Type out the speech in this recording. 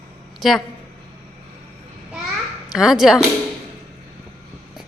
જા, હા, જા.